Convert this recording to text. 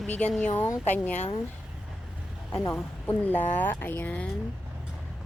Kaibigan, yung kanyang ano, punla. Ayan.